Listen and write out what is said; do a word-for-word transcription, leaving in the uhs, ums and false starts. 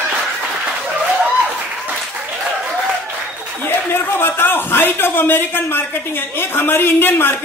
ये मेरे को बताओ, height of American marketing है, एक हमारी इंडियन मार्केटिंग।